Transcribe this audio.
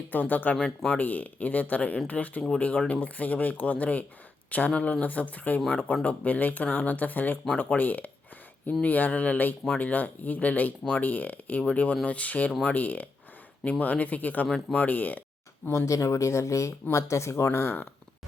ಇತ್ತು ಅಂತ ಕಮೆಂಟ್ ಮಾಡಿ. ಇದೇ ಥರ ಇಂಟ್ರೆಸ್ಟಿಂಗ್ ವಿಡಿಯೋಗಳು ನಿಮಗೆ ಸಿಗಬೇಕು ಅಂದರೆ ಚಾನಲನ್ನು ಸಬ್ಸ್ಕ್ರೈಬ್ ಮಾಡಿಕೊಂಡು bell icon all ಅಂತ ಸೆಲೆಕ್ಟ್ ಮಾಡ್ಕೊಳ್ಳಿ. ಇನ್ನು ಯಾರೆಲ್ಲ ಲೈಕ್ ಮಾಡಿಲ್ಲ, ಈಗಲೇ ಲೈಕ್ ಮಾಡಿ. ಈ ವಿಡಿಯೋವನ್ನು ಶೇರ್ ಮಾಡಿ. ನಿಮ್ಮ ಅನಿಸಿಕೆ ಕಮೆಂಟ್ ಮಾಡಿ. ಮುಂದಿನ ವಿಡಿಯೋದಲ್ಲಿ ಮತ್ತೆ ಸಿಗೋಣ.